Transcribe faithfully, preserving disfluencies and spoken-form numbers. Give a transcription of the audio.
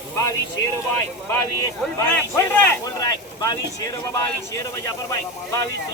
बावीसशे रुपये, बावीस, बावीसशे रुपये, बोल राय, बावीसशे रुपये, बावीसशे रुपये, जाफर भाई, बावीस.